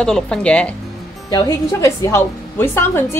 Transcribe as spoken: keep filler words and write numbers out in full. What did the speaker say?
得到六分嘅。遊戲結束嘅時候，會三分之。